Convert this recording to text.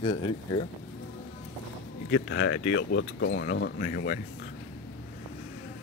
Good here. You get the idea of what's going on anyway.